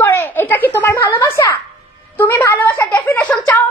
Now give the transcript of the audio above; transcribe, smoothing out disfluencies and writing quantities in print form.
করে, এটা কি তোমার ভালোবাসা? তুমি ভালোবাসার ডেফিনেশন চাও?